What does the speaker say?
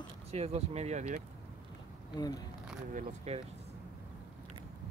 Sí, es 2.5 directo. Órale. Desde los headers.